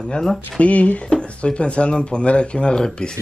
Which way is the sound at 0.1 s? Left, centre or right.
Centre.